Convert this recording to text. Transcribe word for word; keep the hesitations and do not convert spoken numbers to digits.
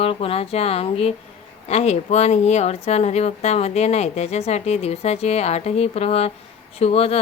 कोणाच्या अंगी आहे. पण ही अडचण हरिभक्तामध्ये नाही. त्याच्यासाठी दिवसाचे आठही प्रहर शुभच.